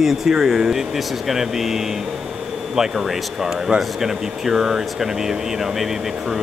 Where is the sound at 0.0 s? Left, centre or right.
Centre.